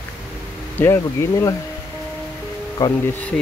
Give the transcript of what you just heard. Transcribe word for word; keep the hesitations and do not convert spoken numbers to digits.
Ya beginilah kondisi.